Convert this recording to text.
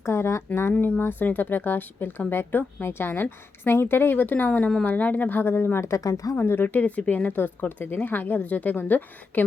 ನಮಸ್ಕಾರ, ನಾನು ನಿಮ್ಮ Sunita Prakash. Welcome back to my channel. ಸ್ನೇಹಿತರೆ, ಇವತ್ತು ನಾವು ನಮ್ಮ ಮಲೆನಾಡಿನ ಭಾಗದಲ್ಲಿ ಮಾಡ್ತಕ್ಕಂತಹ ಒಂದು ರೊಟ್ಟಿ ರೆಸಿಪಿಯನ್ನು ತೋರಿಸ್ಕೊಡ್ತಿದ್ದೀನಿ. ಹಾಗೆ ಅದ್ರ ಜೊತೆಗೊಂದು ಕೆಂಪು.